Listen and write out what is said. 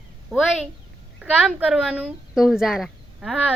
હોય કામ કરવાનું. તું જારા. હા.